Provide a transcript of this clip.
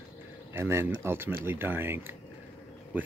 and then ultimately dying with